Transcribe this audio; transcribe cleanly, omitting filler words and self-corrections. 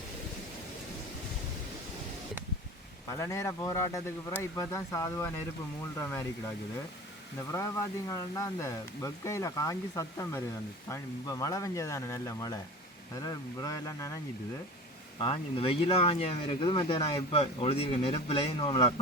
பல நேர போராட்டத்துக்கு பிறகு இப்போ தான் சாதுவாக நெருப்பு மூழ்கிற மாதிரி கிடக்குது. இந்த பிறகு பார்த்தீங்கன்னா அந்த வெக்கையில் காஞ்சி சத்தம் வருது. அந்த தண்ணி இப்போ மழை பெஞ்சதானே, நல்ல மழை, அதில் பிறகு எல்லாம் நனைஞ்சிட்டுது. காஞ்சி இந்த வெயிலாக காஞ்சாம இருக்குது. மற்ற நான் இப்போ எழுதியிருக்க நெருப்புலையும் நார்மலாக.